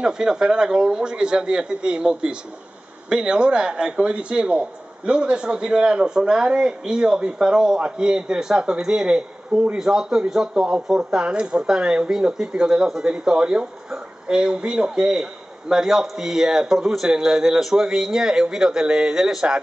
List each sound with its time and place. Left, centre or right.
0.0 s a man's voice: centre